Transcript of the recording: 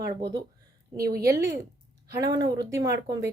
ಮಾಡ್ಬೋದು. ನೀವು ಎಲ್ಲಿ ಹಣವನ್ನು ವೃದ್ಧಿ ಮಾಡ್ಕೊಬೇಕು.